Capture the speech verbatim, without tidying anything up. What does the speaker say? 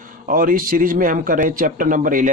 और इस सीरीज में हम कर रहे हैं chapter number eleven.